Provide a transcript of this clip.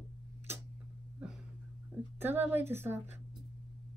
Tell that boy to stop.